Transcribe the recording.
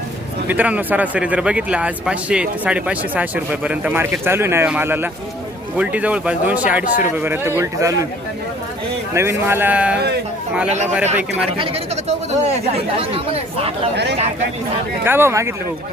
मित्रांनो, सरासरी जर बघितलं आज 500 ते 550, 600 रुपयापर्यंत मार्केट चालू आहे नव्या मालाला. गोल्टी जवळपास 200-250 रुपयेपर्यंत गोल्टी चालू आहे. नवीन मालाला बऱ्यापैकी मार्केट. काय भाव मागितलं भाऊ?